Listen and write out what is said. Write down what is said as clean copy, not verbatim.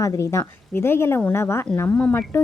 மாதிரி தான் விதைகளை உணவாக நம்ம மட்டும்.